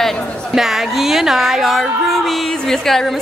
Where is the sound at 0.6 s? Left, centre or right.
Centre.